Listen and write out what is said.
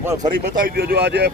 ફરી બતાવી દો. જો આજે.